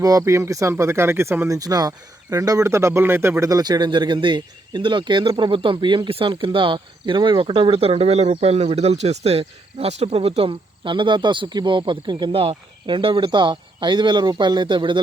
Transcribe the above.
PM Kisan పథకానికి సంబంధించిన రెండో విడత డబ్బులను అయితే విడుదల చేయడం జరిగింది. ఇందులో కేంద్ర ప్రభుత్వం పిఎం కిసాన్ కింద 21వ విడత 2000 రూపాయలను విడుదల చేస్తే, రాష్ట్ర ప్రభుత్వం అన్నదాత సుఖీభవ పథకం కింద రెండో విడత 5000 రూపాయలనైతే విడుదల.